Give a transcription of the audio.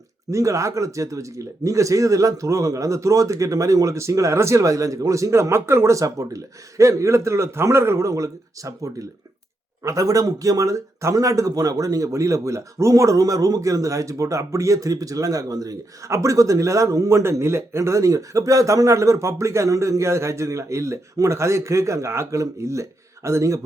நீங்கள் ஆக்களை சேர்த்து வச்சுக்கல. நீங்கள் செய்ததெல்லாம் துரோகங்கள். அந்த துரோகத்துக்கு ஏற்ற மாதிரி உங்களுக்கு சிங்கள அரசியல்வாதிகளாம் உங்களுக்கு சிங்கள மக்கள் கூட சப்போர்ட் இல்லை. ஏன் ஈழத்தில் உள்ள தமிழர்கள் கூட உங்களுக்கு சப்போர்ட் இல்லை. அதை விட முக்கியமானது, தமிழ்நாட்டுக்கு போனால் கூட நீங்கள் வெளியில் போயிடலாம். ரூமோட ரூமாக ரூமுக்கு இருந்து காய்ச்சி போட்டு அப்படியே திருப்பி ஸ்ரீலங்காவுக்கு வந்துடுவீங்க. அப்படி கொத்த நிலை தான் உங்கள்ட நிலை என்றதை நீங்கள் எப்பயாவது தமிழ்நாட்டில் பேர் பப்ளிக்காக நின்று எங்கேயாவது காய்ச்சிருக்கீங்களா? இல்லை. உங்களோட கதையை கேட்க அங்கே ஆக்களும் இல்லை. அதை நீங்கள்.